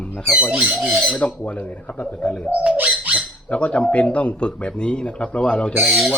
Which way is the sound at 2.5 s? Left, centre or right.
Centre.